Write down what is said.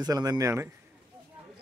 സ്ഥലം തന്നെയാണ്.